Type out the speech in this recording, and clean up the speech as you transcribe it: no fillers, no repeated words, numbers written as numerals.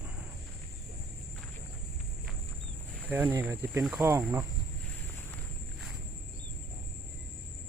แถวนี้ก็จะเป็นคลองเนาะ